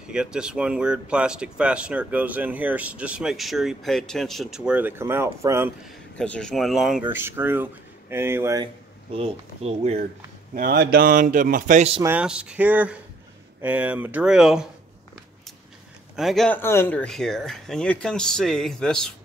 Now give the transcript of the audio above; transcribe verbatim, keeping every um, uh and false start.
You get this one weird plastic fastener that goes in here, so just make sure you pay attention to where they come out from, because there's one longer screw. Anyway, a little, a little weird. Now I donned my face mask here and my drill. I got under here, and you can see this.